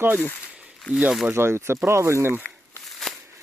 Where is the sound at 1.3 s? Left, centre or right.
Right.